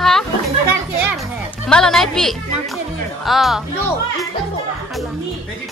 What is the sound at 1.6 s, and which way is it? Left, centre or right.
A woman's voice, centre.